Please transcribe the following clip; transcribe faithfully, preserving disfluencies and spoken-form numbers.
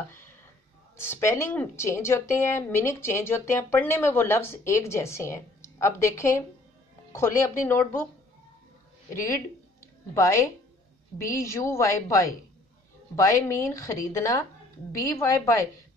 Spelling change होते हैं, meaning change होते हैं, पढ़ने में वो लफ्ज़ एक जैसे हैं। अब देखें, खोलें अपनी notebook, read buy, B U Y buy, buy mean खरीदना, B Y bye.